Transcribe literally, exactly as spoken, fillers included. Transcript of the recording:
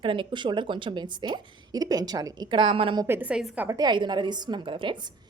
ఇక్కడ neck shoulder కొంచెం పెంచితే ఇది పెంచాలి. ఇక్కడ మనము పెద్ద సైజు కాబట్టి ఐదున్నర తీసుకున్నాం కదా ఫ్రెండ్స్.